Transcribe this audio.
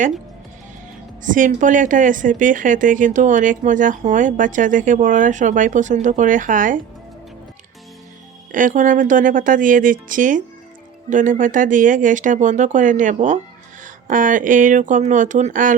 Simple একটা recipe, খেতে কিন্তু অনেক মজা হয়, বাচ্চা থেকে বড়রা সবাই পছন্দ করে খায়। এখন আমি ধনেপাতা দিয়ে দিচ্ছি। ধনেপাতা দিয়ে গ্যাসটা বন্ধ করে নেব। আর এইরকম নতুন আলু।